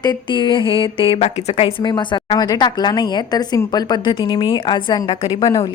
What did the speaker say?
ते तीळ हे ते बाकीचं काहीच मी मसाल्यामध्ये टाकला नाही आहे. तर सिम्पल पद्धतीने मी आज अंडा करी बनवली.